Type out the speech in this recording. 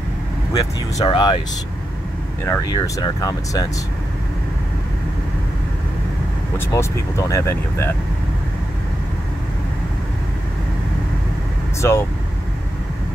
We have to use our eyes and our ears and our common sense, which most people don't have any of that. So,